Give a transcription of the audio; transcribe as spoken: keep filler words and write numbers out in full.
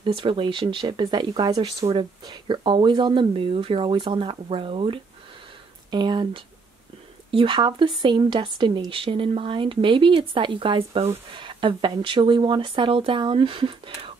This relationship is that you guys are sort of, you're always on the move, you're always on that road, and you have the same destination in mind. Maybe it's that you guys both eventually want to settle down,